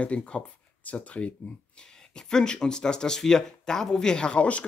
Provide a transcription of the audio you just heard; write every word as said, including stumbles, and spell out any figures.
Den Kopf zertreten. Ich wünsche uns das, dass wir da, wo wir herausgekommen